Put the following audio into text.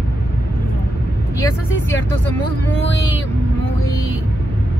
No. Y eso sí es cierto, somos muy, muy.